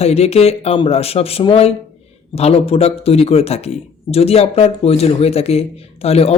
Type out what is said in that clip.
রেখে আমরা সবসময় ভালো প্রোডাক্ট তৈরি করে থাকি। যদি আপনার প্রয়োজন হয়ে থাকে তাহলে।